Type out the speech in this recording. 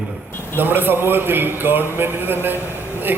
നമ്മുടെ സമൂഹത്തിൽ ഗവൺമെന്റിന് തന്നെ.